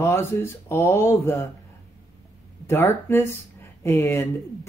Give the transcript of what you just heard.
Causes all the darkness and